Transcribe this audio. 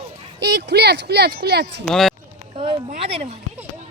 এই খুলে আছে, খুলে আছে, খুলে আছে। বাঁধে রে ভাই।